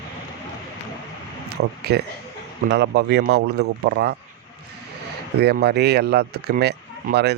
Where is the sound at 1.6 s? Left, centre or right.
Right.